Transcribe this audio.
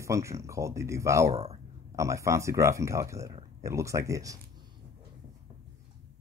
Function called the Devourer on my fancy graphing calculator. It looks like this.